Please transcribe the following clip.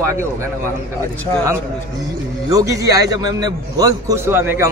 आगे होगा ना वहाँ। अच्छा। हम योगी जी आए जब हमने बहुत खुश हुआ मैं कि।